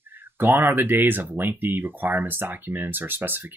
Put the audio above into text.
Gone are the days of lengthy requirements documents or specifications.